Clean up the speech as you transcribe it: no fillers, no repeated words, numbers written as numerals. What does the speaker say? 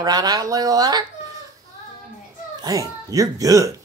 Right out, little there. Dang, you're good.